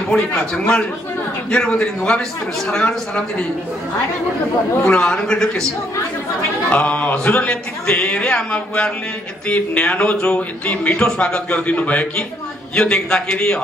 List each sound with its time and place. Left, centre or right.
0.1 s a man's voice: centre
4.8 s a man's voice: centre
6.7 s a man's voice: left
11.5 s a man's voice: left